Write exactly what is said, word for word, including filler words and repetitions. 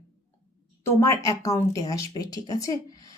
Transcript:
তোমার অ্যাকাউন্টে আসবে, ঠিক আছে?